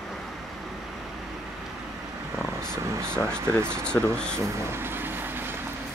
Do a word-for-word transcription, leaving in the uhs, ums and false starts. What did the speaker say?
No, sedmdesát čtyři třicet osm, no.